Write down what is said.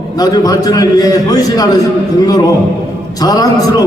나주 발전을 위해 헌신하신 공로로 자랑스러운.